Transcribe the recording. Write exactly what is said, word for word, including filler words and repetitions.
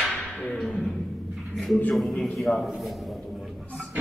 えー、非常に人気があるイベントだと思います。